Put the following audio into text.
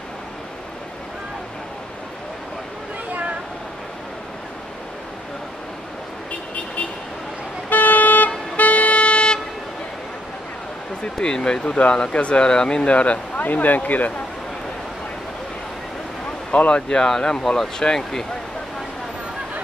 Ez itt így megy, dudálnak ezerrel, mindenre, mindenkire. Haladjál, nem halad senki.